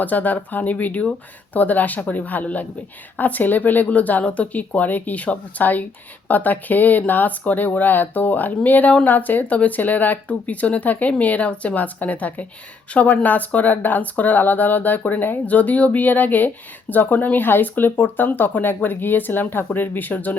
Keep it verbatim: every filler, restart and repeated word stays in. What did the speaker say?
মজাদার funny video, তোমাদের আশা করি ভালো লাগবে। আর ছেলেপেলেগুলো জানো তো কি করে, কি সব ছাই পাতা খেয়ে নাচ করে ওরা এত। আর মেয়েরাও নাচে, তবে ছেলেরা একটু পিছনে থাকে, মেয়েরা হচ্ছে মাঝখানে থাকে। সবার নাচ করার, ডান্স করার আলাদা আলাদা করে নেয়। যদিও বিয়ের আগে যখন আমি হাই স্কুলে পড়তাম তখন একবার গিয়েছিলাম ঠাকুরের বিসর্জনে।